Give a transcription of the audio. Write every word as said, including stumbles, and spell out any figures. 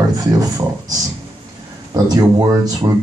Clarity of thoughts, that your words will